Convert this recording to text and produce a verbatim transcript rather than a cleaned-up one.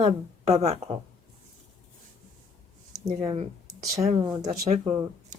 Babako. Nie wiem czemu, dlaczego.